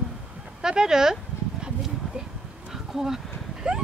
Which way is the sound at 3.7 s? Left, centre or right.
Right.